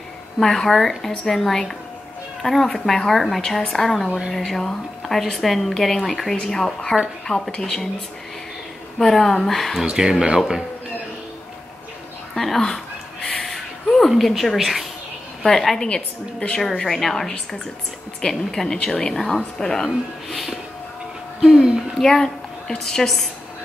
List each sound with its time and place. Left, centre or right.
0.4 s a woman's voice: centre
8.9 s a woman's voice: centre
9.8 s speech: centre
12.4 s a sound: centre
15.4 s a woman's voice: centre
15.9 s a woman's voice: centre
18.3 s a woman's voice: centre
22.0 s a woman's voice: centre